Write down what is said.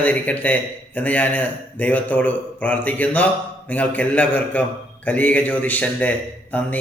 ഇരിക്കട്ടെ എന്ന് ഞാൻ ദൈവത്തോട് പ്രാർത്ഥിക്കുന്നു. നിങ്ങൾക്കെല്ലാവർക്കും കലിയുഗ ജ്യോതിഷന്റെ നന്ദി.